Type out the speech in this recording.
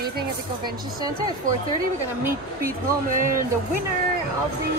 Evening at the convention center at 4:30. We're gonna meet Pete Holman, the winner of the